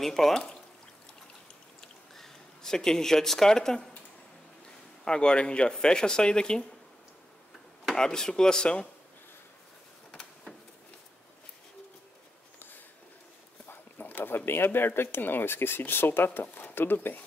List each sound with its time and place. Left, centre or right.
0.0 s speech: centre
1.8 s a sound: centre
5.0 s speech: centre
7.9 s speech: centre
13.7 s speech: left